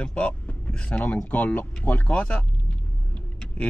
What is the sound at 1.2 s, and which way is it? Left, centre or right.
Speech, left.